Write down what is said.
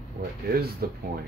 What is the point?